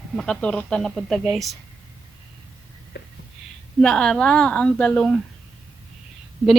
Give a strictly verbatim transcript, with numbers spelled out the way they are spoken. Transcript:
Makaturota na pud ta, guys. Naara ang talong.